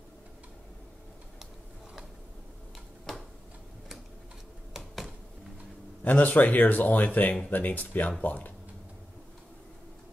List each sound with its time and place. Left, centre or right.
3.1 s tick-tock: centre
4.7 s a sound: centre
6.0 s speech: left